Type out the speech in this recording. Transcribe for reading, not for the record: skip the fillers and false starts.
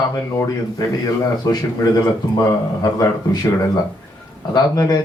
ಆಮೇಲೆ ನೋಡಿ ಅಂತೇಳಿ ಎಲ್ಲ ಸೋಷಿಯಲ್ ಮೀಡಿಯಾದೆಲ್ಲ ತುಂಬ ಹರಿದಾಡ್ತ ವಿಷಯಗಳೆಲ್ಲ. ಅದಾದ್ಮೇಲೆ.